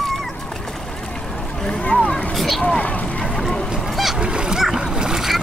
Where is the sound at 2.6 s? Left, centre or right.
Left.